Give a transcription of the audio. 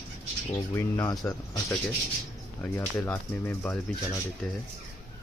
वो विंड ना आ सके। और यहाँ पे लास्ट में मैं बल्ब भी जला देते हैं।